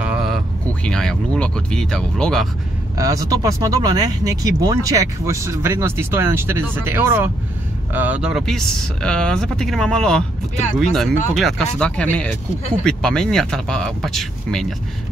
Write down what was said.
Kuhinja je v nulo, kot vidite v vlogah. Zato pa smo dobila, ne, neki bonček v vrednosti 141 evrov. Dobro pis. Zdaj pa te gremo malo v trgovino in pogledat, kaj se da kaj kupiti pa menjati ali pa pač menjati.